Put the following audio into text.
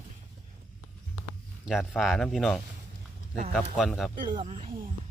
หยาดฝ่าน้ำพี่น้อง ได้กลับก่อนครับ เหลื่อมแห้ง